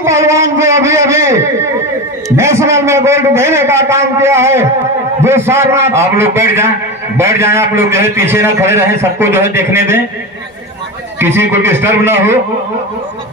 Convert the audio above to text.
पहलवान जो अभी अभी नेशनल में गोल्ड देने का काम किया है, जो सारनाथ। आप लोग बैठ जाएं, बैठ जाएं। आप लोग जो है पीछे ना खड़े रहें, सबको जो है देखने दें, किसी को डिस्टर्ब ना हो।